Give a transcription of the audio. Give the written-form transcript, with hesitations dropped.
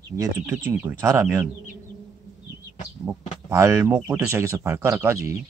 이게 좀 특징이 있고요. 자라면 뭐 발목부터 시작해서 발가락까지.